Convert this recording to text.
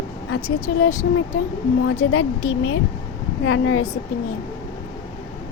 আজকে চলে আসলাম একটা মজাদার ডিমের রান্নার রেসিপি নিয়ে।